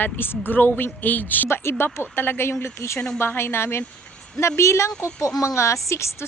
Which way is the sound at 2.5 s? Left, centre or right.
Left.